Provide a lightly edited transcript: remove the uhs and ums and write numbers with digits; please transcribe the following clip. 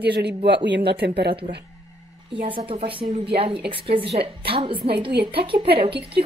Jeżeli była ujemna temperatura. Ja za to właśnie lubię AliExpress, że tam znajduję takie perełki, których